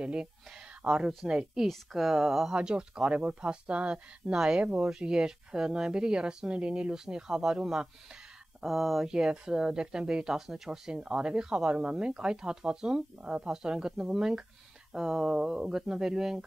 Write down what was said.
Առյուծներ։ Իսկ հաջորդ կարևոր փաստը նա է, որ երբ նոյեմբերի 30-ին լինի լուսնի խավարումը եւ դեկտեմբերի 14-ին արևի խավարումը, մենք այդ հատվածում փաստորեն գտնվելու ենք։